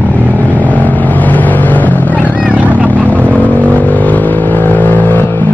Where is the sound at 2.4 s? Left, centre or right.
Right.